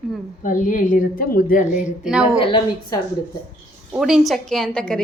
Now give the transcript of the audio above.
ಪಲ್ಯ ಇಲ್ಲಿರುತ್ತೆ, ಮುದ್ದೆ ಅಲ್ಲೇ ಇರುತ್ತೆ. ಎಲ್ಲ ಮಿಕ್ಸ್ ಆಗಿಬಿಡುತ್ತೆ. ಊಡಿನ ಚಕ್ಕೆ ಅಂತ.